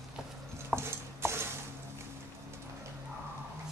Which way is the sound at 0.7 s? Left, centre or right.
Right.